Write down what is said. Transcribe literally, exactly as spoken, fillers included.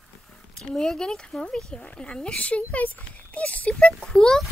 We are gonna come over here and I'm gonna show you guys these super cool.